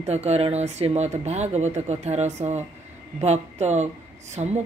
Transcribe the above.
ଅନ୍ତଃକରଣ ଶ୍ରୀମଦ୍ ଭାଗବତ କଥା ରସ ଭକ୍ତ ସମ୍ମୁଖ।